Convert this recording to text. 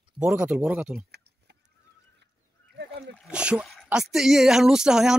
বড় কাতল, বড় কাতল। আস্তে ইয়ে এখন লুজটা হয়। এখন।